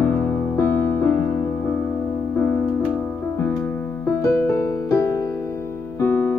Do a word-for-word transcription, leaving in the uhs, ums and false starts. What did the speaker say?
(no speech)